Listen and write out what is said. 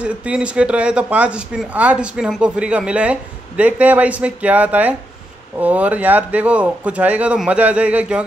3 skater आए तो 5 spin 8 spin हमको फ्री का मिला है। देखते हैं भाई इसमें क्या आता है। और यार देखो कुछ आएगा तो मज़ा आ जाएगा, क्योंकि।